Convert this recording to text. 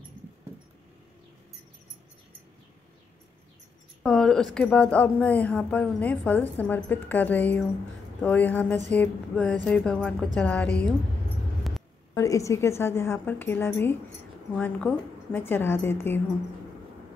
और उसके बाद अब मैं यहाँ पर उन्हें फल समर्पित कर रही हूँ। तो यहाँ मैं सेब सभी भगवान को चढ़ा रही हूँ और इसी के साथ यहाँ पर केला भी भगवान को मैं चढ़ा देती हूँ।